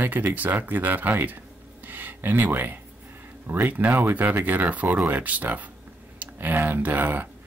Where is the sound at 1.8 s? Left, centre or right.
Right.